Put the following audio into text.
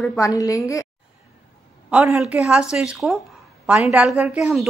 पानी लेंगे और हल्के हाथ से इसको पानी डाल करके हम